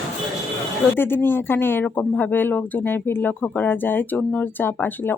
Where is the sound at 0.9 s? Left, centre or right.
Left.